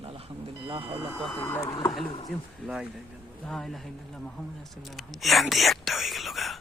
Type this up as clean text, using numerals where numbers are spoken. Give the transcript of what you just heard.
আলহামদুলিল্লাহ, হাওলা কুওয়াতা ইল্লা বিল্লাহিল আযীম। লা ইলাহা ইল্লাল্লাহ মুহাম্মাদুর রাসূলুল্লাহ। এখান দিয়ে একটা হয়ে গেল গা।